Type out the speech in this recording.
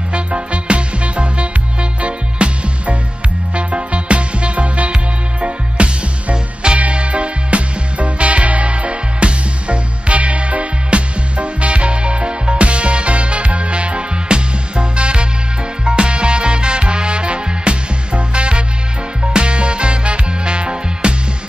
(no speech)